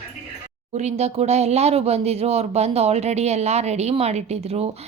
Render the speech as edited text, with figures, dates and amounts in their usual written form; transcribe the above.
ಊರಿಂದ ಕೂಡ ಎಲ್ಲರೂ ಬಂದಿದ್ದರು. ಅವ್ರು ಬಂದು ಆಲ್ರೆಡಿ ಎಲ್ಲ ರೆಡಿ ಮಾಡಿಟ್ಟಿದ್ರು.